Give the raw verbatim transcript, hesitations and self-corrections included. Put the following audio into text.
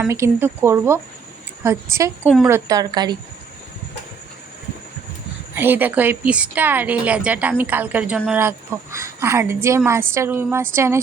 আমি কিন্তু করব হচ্ছে কুমড়োর তরকারি। আর এই দেখো, এই পিসটা আর এই লেজাটা আমি কালকের জন্য রাখবো। আর যে মাছটা, রুই মাছটা এনে।